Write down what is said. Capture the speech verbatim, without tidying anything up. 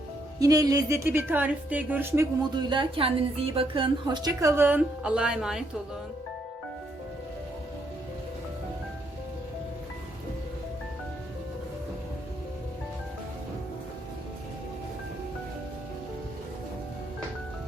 Yine lezzetli bir tarifte görüşmek umuduyla kendinize iyi bakın. Hoşça kalın. Allah'a emanet olun.